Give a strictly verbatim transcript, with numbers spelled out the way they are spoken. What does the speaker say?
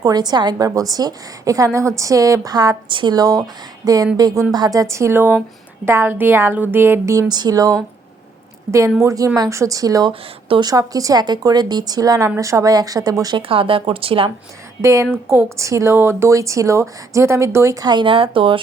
করেছি, আরেকবার বলছি। এখানে হচ্ছে ভাত ছিল, দেন বেগুন ভাজা ছিল, ডাল দিয়ে আলু দিয়ে ডিম ছিল, দেন মুরগির মাংস ছিল। তো সব কিছু এক এক করে দিচ্ছিল আর আমরা সবাই একসাথে বসে খাওয়া দাওয়া করছিলাম। দেন কোক ছিল, দই ছিল, যেহেতু আমি দই খাই না তো।